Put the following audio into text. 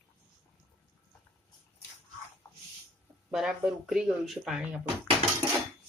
બરાબર ઉકળી ગયું છે પાણી આપણું.